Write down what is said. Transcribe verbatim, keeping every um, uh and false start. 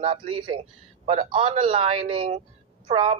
Not leaving, but the underlying problem.